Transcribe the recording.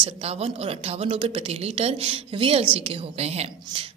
57 और 58 रुपये प्रति लीटर VLC के हो गए हैं।